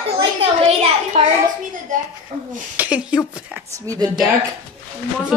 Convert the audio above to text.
I like the way that card. Pass me the deck. Can you pass me the deck?